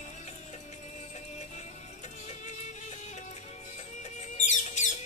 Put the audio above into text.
(no speech)